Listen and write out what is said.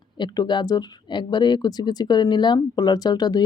একটু গাজর একবারে কুচি কুচি করে নিলাম, পোলার চালটা ধুয়ে।